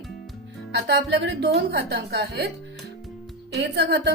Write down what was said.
आता आपल्याकडे दोन घातांक आहेत. ए चा घातांक.